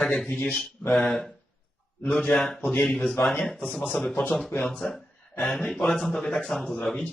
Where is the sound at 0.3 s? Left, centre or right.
Left.